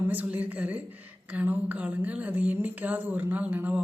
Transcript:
சொல்லியிருக்காரு, கனவு காணுங்கள், அது என்னைக்காவது ஒரு நாள் நனவாகும்.